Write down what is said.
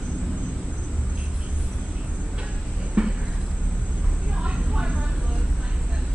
You know, I could probably run the loads tonight.